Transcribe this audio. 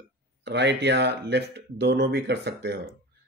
Right या left दोनों भी कर सकते हो।